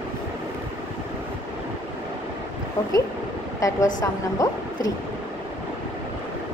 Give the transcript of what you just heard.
Okay, that was sum number 3.